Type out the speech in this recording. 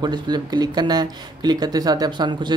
Display पर click करना है। क्लिक करते साथ आप सामने कुछ।